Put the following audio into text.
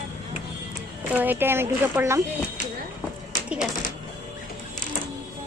তো এটাই আমি ঢুকে পড়লাম, ঠিক আছে।